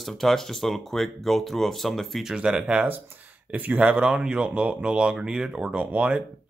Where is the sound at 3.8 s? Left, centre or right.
Centre.